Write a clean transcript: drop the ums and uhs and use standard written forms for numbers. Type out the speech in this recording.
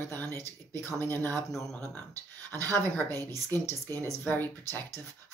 Than it becoming an abnormal amount. And having her baby skin to skin is very protective.